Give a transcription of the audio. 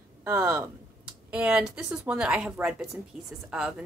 And this is one that I have read bits and pieces of, and